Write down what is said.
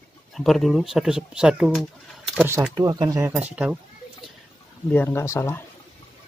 Sabar dulu, satu persatu akan saya kasih tahu biar nggak salah.